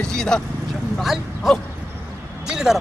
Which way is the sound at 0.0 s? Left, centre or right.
Centre.